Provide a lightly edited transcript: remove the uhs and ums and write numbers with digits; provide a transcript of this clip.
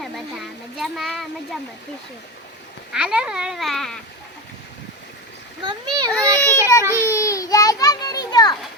બધા મજામાં મજામાં થઈશું. હાલો હળવા. મમ્મી, જય જય કરી દો.